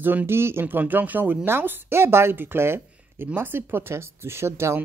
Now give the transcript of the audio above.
Zone D, in conjunction with NAUS, hereby declare a massive protest to shut down.